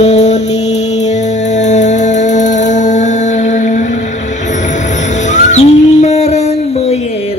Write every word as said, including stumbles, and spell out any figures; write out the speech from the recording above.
Dunia marang.